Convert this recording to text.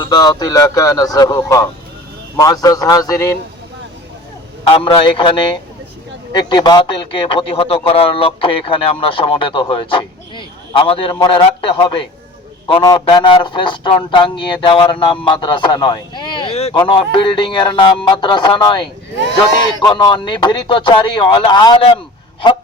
বাতিলা কানা যাহুকা। মুআজ্জাজ হাজিরিন, আমরা এখানে একটি বাতিলকে প্রতিহত করার লক্ষ্যে এখানে আমরা সমবেত হয়েছি। আমাদের মনে রাখতে হবে, কোন ব্যানার ফেস্টন টাঙ্গিয়ে দেওয়ার নাম মাদ্রাসা নয়, কোন বিল্ডিং এর নাম মাদ্রাসা নয়। যদি কোন নিভৃতচারী আলেম।